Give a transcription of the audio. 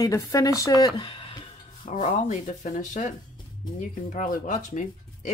Need to finish it, or I'll need to finish it. And you can probably watch me.